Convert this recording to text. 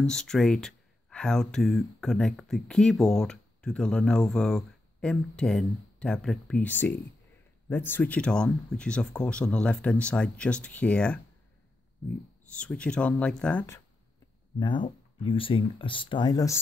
Demonstrate how to connect the keyboard to the Lenovo M10 tablet PC. Let's switch it on, which is of course on the left hand side just here. We switch it on like that. Now, using a stylus.